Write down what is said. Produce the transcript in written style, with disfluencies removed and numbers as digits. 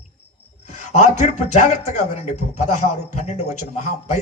ఆ తీర్పు జాగ్రత్తగా వినండి. ఇప్పుడు 16:12 వచ్చిన మహా.